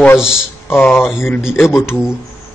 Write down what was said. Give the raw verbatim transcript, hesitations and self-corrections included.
Was uh, he will be able to.